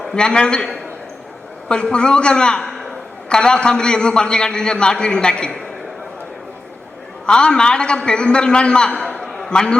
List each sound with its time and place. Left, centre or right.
0.0 s a man's voice: centre
7.3 s a man's voice: centre
9.2 s a sound: centre
9.5 s a man's voice: centre